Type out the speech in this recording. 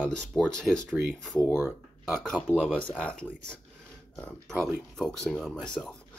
The sport's history for a couple of us athletes, probably focusing on myself.